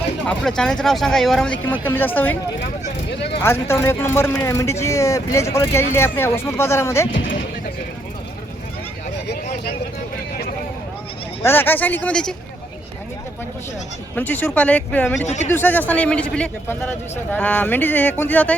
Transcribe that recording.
आपलं चॅनलचं नाव सांगा, व्यवहारामध्ये किंमत कमी जास्त होईल. आज मित्रांनो, एक नंबर मेंढीची पिल्याची क्वालिटी आलेली आहे आपल्या वसमत बाजारामध्ये. दादा, काय सांगली किंमत याची? 2500 रुपयाला एक मेंढी. किती दिवसाची असताना ही मेंढीची पिले? 15 दिवसात. हा, मेंढीचे हे कोणती जात आहे?